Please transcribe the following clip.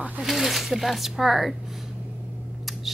I think this is the best part.